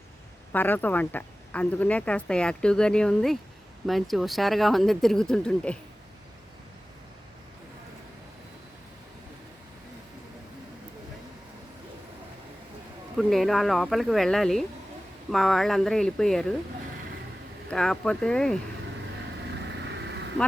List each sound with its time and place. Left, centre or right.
0.5 s speech: centre
13.1 s speech: centre
17.7 s speech: centre
19.6 s vehicle: right